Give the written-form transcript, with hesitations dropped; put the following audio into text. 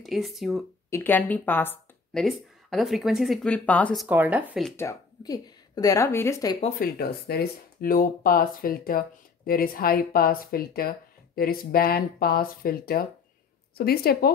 It can be passed, that is, other frequencies it will pass is called a filter. Okay, so there are various type of filters. There is low pass filter, there is high pass filter, there is band pass filter. So these type of